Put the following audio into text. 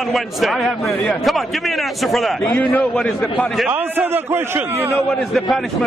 On Wednesday. I have, yeah. Come on, give me an answer for that. Do you know what is the punishment? Answer the question. Do you know what is the punishment?